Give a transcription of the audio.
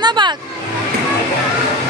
Bak.